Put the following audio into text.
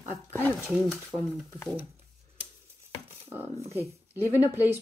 I've kind of changed from before. Okay, live in a place.